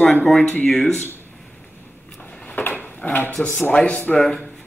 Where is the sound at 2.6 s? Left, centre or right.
Left.